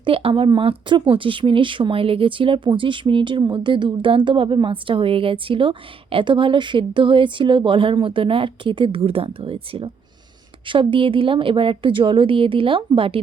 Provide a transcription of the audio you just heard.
আমার মাত্র 25 মিনিট সময় লেগেছিলো, আর 25 মিনিটের মধ্যে দুর্দান্তভাবে মাছটা হয়ে গেছিলো। এত ভালো সেদ্ধ হয়েছিল বলার মতো নয়, আর খেতে দুর্দান্ত হয়েছিল। সব দিয়ে দিলাম, এবার একটু জলও দিয়ে দিলাম বাটি।